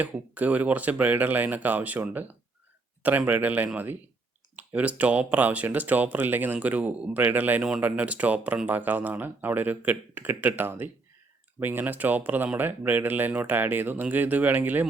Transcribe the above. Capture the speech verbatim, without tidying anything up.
Hook, ഒരു കുറച്ച് bridal ലൈനൊക്കെ ആവശ്യമുണ്ട്. ഇത്രയും ബ്രൈഡൽ ലൈൻ മതി. ഒരു സ്റ്റോപ്പർ ആവശ്യമുണ്ട്. സ്റ്റോപ്പർ ഇല്ലെങ്കിൽ നിങ്ങൾക്കൊരു ബ്രൈഡൽ ലൈൻ കൊണ്ട് തന്നെ ഒരു സ്റ്റോപ്പർ ഉണ്ടാക്കാവുന്നതാണ്. അവിടെ ഒരു കെട്ട് കെട്ടിട്ടാൽ മതി. അപ്പോൾ ഇങ്ങനെ സ്റ്റോപ്പർ നമ്മുടെ ബ്രൈഡൽ ലൈനിലോട്ട് ആഡ് ചെയ്തു. നിങ്ങൾക്ക് ഇത് വേണമെങ്കിൽ.